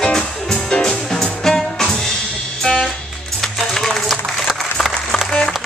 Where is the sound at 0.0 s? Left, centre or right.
Centre.